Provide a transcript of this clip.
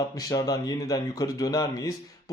60'lardan yeniden yukarı döner miyiz?